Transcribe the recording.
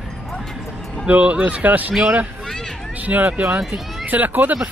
Devo cercare la signora? Signora più avanti. C'è la coda per